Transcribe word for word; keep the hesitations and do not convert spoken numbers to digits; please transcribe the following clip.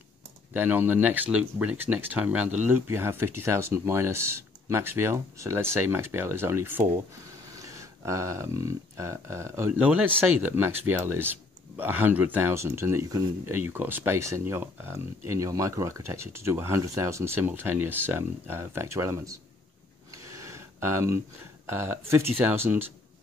Then on the next loop, next, next time round the loop, you have fifty thousand minus max V L. So let's say max V L is only four. Um, uh, uh, oh, let's say that max V L is a hundred thousand, and that you can, you've got space in your, um, in your microarchitecture to do a hundred thousand simultaneous, um, uh, vector elements. Um, uh, fifty thousand.